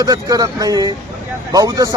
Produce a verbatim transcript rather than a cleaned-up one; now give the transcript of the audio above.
मदत करत नाहीये. बौद्ध.